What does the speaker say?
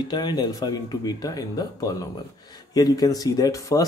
And alpha into beta in the polynomial. Here you can see that first